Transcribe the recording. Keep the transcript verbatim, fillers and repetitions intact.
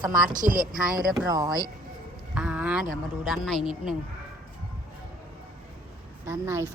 Smart Keyless ให้เรียบร้อย อ่า เดี๋ยวมาดูด้านในนิดนึง ด้านใน